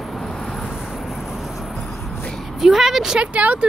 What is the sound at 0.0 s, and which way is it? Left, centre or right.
Vehicle, centre.